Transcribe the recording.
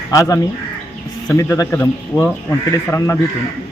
आज आम्ही समितदादा कदम व वनखडे सरांना भेटून.